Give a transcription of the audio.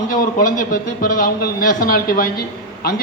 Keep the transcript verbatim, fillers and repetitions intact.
அங்கே ஒரு குழந்தைய பெற்று பிறகு அவங்க நேஷனாலிட்டி வாங்கி அங்கே.